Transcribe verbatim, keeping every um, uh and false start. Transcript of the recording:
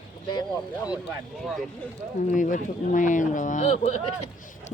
มันมีวัตถุแมงเหรอวะ